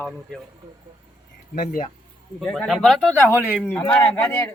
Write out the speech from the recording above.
નંદ્યા. બધા તો જાહો લે એમની. અમારા અંગાતે.